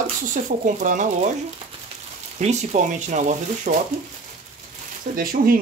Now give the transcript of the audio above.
Se você for comprar na loja, principalmente na loja do shopping, você deixa um rim.